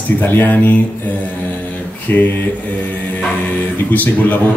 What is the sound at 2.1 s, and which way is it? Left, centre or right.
Speech, left.